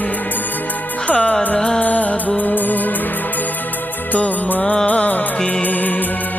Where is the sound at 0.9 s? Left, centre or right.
Left.